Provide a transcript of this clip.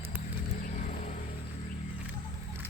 (no speech)